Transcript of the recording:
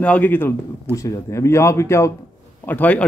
आगे की तरफ पूछे जाते हैं। अभी यहाँ पे क्या 28।